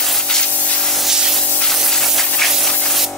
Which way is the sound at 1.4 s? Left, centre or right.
Centre.